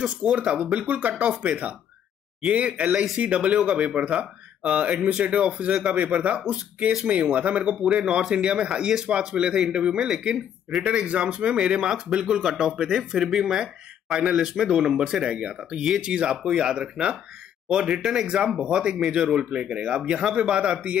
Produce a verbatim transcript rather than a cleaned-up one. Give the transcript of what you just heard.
जो स्कोर था वो बिल्कुल कट ऑफ पे था। ये L I C double O का पेपर था, एडमिनिस्ट्रेटिव ऑफिसर का पेपर था, उस केस में ही हुआ था। मेरे को पूरे नॉर्थ इंडिया में हाईएस्ट मार्क्स मिले थे इंटरव्यू में, लेकिन रिटन एग्जाम्स में मेरे मार्क्स बिल्कुल कट ऑफ पे थे, फिर भी मैं फाइनल लिस्ट में दो नंबर से रह गया था। तो ये चीज आपको याद रखना, और रिटन एग्जाम बहुत एक major role play करेगा। अब यहाँ पे बात आती है।